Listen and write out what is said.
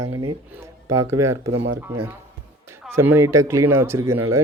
பார்க்கவே அற்புதமாக இருக்குங்க. செம்ம நீட்டாக க்ளீனாக வச்சுருக்கனால.